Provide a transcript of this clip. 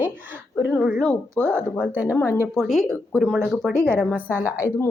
ഒരു നുള്ളു ഉപ്പ്, അതുപോലെ തന്നെ മഞ്ഞൾപ്പൊടി, കുരുമുളക് പൊടി, ഗരം മസാല, ഇത്.